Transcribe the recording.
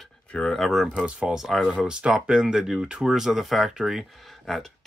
If you're ever in Post Falls, Idaho, stop in. They do tours of the factory at